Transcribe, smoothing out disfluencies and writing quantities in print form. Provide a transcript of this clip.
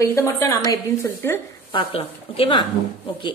இதை மட்டும் நாம எப்படின்னு சொல்லிட்டு பார்க்கலாம். ஓகேவா? ஓகே.